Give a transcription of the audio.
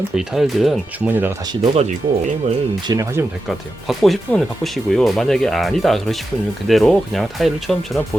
이 타일들은 주머니에다가 다시 넣어가지고 게임을 진행하시면 될 것 같아요. 바꾸고 싶으면 바꾸시고요. 만약에 아니다 그러시면 그대로 그냥 타일을 처음처럼.